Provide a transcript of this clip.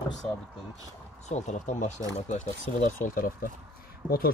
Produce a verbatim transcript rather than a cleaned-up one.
Sabitledik. Sol taraftan başlayalım arkadaşlar. Sıvılar sol tarafta. Motor.